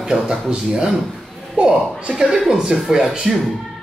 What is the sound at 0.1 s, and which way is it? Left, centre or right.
A man's voice, centre.